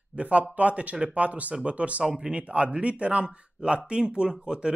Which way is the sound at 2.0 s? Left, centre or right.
Centre.